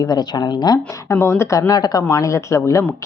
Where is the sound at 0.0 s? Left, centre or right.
Left.